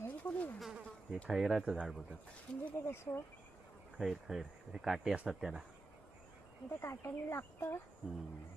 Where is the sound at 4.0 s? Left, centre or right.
Centre.